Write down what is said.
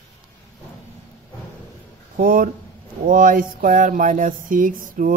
4y square minus 6 root.